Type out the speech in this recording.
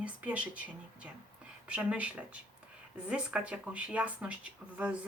Nie spieszyć się nigdzie, przemyśleć, zyskać jakąś jasność w